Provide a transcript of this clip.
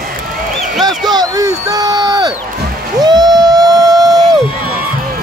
Let's go, Easton! Woo!